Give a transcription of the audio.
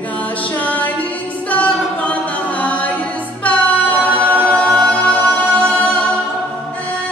A shining star upon the highest bough.